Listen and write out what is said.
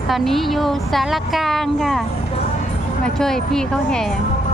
ตอนนี้อยู่ศาลากลางค่ะ มาช่วยพี่เขาแห่